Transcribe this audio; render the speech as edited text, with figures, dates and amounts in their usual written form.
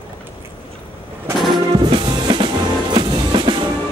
(no speech)